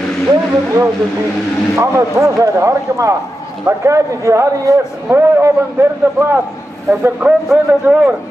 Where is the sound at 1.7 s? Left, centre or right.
Right.